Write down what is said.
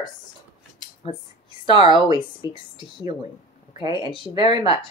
Star always speaks to healing, okay? And she very much